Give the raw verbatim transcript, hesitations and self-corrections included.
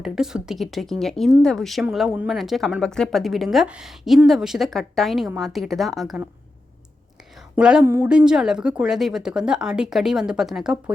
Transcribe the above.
போட்டுக்கிட்டு சுற்றிக்கிட்டு இருக்கீங்க. இந்த விஷயங்களாம் உண்மை நினச்சி கமெண்ட் பாக்ஸில் பதிவிடுங்க. இந்த விஷயத்தை கட்டாயம் நீங்கள் மாற்றிக்கிட்டு தான் ஆகணும். உங்களால் முடிஞ்ச அளவுக்கு குலதெய்வத்துக்கு வந்து அடிக்கடி வந்து பார்த்தீங்கன்னாக்கா போய்.